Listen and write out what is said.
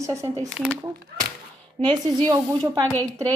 1,65. Nesses iogurte eu paguei